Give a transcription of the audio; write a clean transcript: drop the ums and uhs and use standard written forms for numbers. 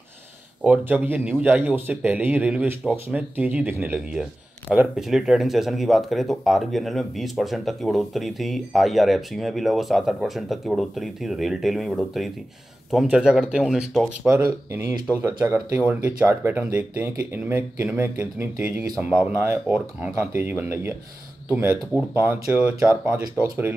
और जब ये न्यूज आई है उससे पहले ही रेलवे स्टॉक्स में तेज़ी दिखने लगी है। अगर पिछले ट्रेडिंग सेशन की बात करें तो RVNL में 20% तक की बढ़ोतरी थी, IRFC में भी लगभग 7-8% तक की बढ़ोतरी थी, रेलटेल में भी बढ़ोतरी थी। तो हम चर्चा करते हैं उन स्टॉक्स पर, इन्हीं स्टॉक्स पर चर्चा करते हैं और इनके चार्ट पैटर्न देखते हैं कि इनमें किन में कितनी तेज़ी की संभावना है और कहाँ कहाँ तेज़ी बन रही है। तो महत्वपूर्ण 4-5 स्टॉक्स पर।